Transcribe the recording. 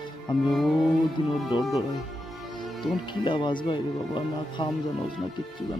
আমি ও দিনর ডর ডরাই। তখন কিলা বাঁচবায় রে বাবা, না কাম জানোস, না কিচ্ছু জানোস।